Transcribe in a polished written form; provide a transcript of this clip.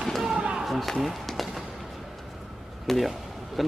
다시 clear.